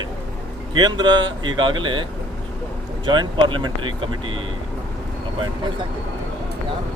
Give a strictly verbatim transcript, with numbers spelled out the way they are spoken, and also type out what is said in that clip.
ಕೇಂದ್ರ ಈಗಾಗಲೇ joint parliamentary committee appoint ಮಾಡಿದೆ.